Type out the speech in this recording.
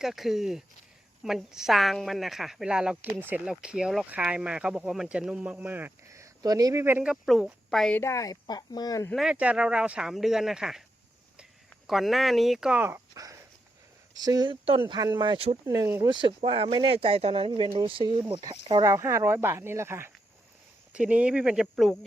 ก็คือ มันซางมันนะคะเวลาเรากินเสร็จเราเคี้ยวเราคายมาเขาบอกว่ามันจะนุ่มมากๆ ตัวนี้พี่เพนก็ปลูกไปได้ประมาณน่าจะราวๆ3 เดือนนะคะ ก่อนหน้านี้ก็ ซื้อต้นพันธุ์มาชุดหนึ่งรู้สึกว่าไม่แน่ใจตอนนั้นพี่เพนรู้ซื้อหมดราวๆ500 บาทนี่แหละค่ะ ทีนี้พี่เพนจะปลูก